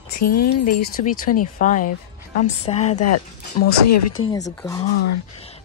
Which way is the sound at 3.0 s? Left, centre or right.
Left.